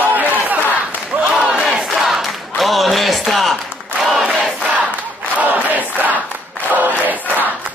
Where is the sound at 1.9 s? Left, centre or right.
Centre.